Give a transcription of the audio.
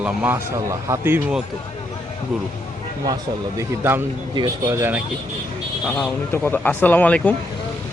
মাশাআল্লাহ, হাতির মতো গরু, মাশাআল্লাহ। দেখি দাম জিজ্ঞেস করা যায় নাকি। উনি তো কত। আসসালামু আলাইকুম।